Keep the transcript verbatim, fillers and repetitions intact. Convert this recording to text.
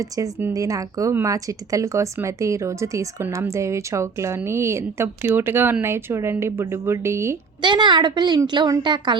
వచ్చేసింది నాకు. మా చిట్టి తల్లి కోసం అయితే ఈ రోజు తీసుకున్నాం దేవి చౌక్లోని. ఎంత క్యూట్గా ఉన్నాయి చూడండి బుడ్డి బుడ్డి. ఎంతైనా ఆడపిల్ల ఇంట్లో ఉంటే ఆ కళ.